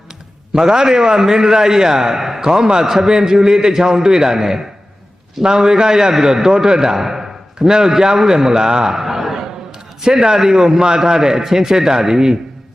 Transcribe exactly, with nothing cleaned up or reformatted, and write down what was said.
မဃဒေဝမင်းသားကြီးကခေါင်းမှာသပင်ဖြူလေးတစ်ချောင်းတွေ့တာနဲ့တန်ဝေကရပြီးတော့တောထွက်တာခင်ဗျားတို့ကြားဘူးတယ်မလား။စစ်တာဒီကိုမှားထားတဲ့အချင်းစစ်တာဒီ။